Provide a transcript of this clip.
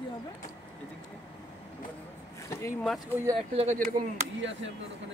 হবে এদিক দিয়ে। এই মাছ ওই একটা জায়গায় যেরকম ইয়ে আছে আপনার ওখানে।